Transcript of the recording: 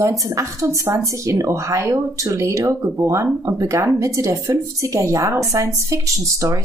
1928 in Ohio, Toledo, geboren und begann Mitte der 50er Jahre Science-Fiction-Stories.